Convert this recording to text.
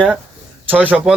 600।